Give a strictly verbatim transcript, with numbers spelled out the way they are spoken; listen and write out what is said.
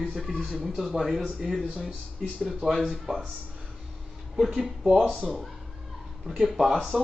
Que existem muitas barreiras e religiões espirituais e paz. Porque possam, porque passam.